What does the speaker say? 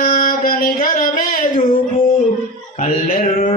కనికరమే చూపు కల్లెర్ర.